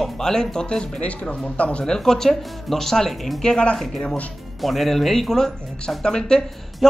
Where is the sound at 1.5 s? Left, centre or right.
Left.